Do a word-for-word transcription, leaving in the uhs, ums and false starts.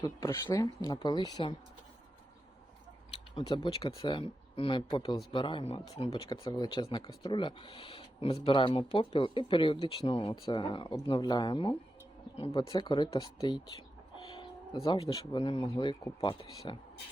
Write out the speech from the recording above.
Тут прийшли, напилися. Оця бочка — це ми попіл збираємо. Це не бочка, це величезна каструля. Ми збираємо попіл і періодично це обновляємо, бо це корита стоїть завжди, щоб вони могли купатися.